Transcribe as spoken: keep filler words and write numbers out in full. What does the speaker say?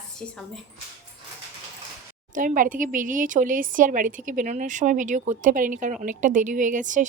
আসছি সামনে। তো আমি বাড়ি থেকে বেরিয়ে চলে এসেছি, আর বাড়ি থেকে বেরোনোর সময় ভিডিও করতে পারিনি, কারণ অনেকটা দেরি হয়ে গেছে।